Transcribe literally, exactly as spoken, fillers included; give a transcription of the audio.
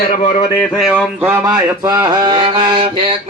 పూర్వదేశే ఓం సోమాయ స్వాహ.